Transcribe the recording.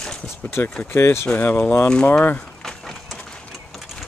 In this particular case, we have a lawnmower.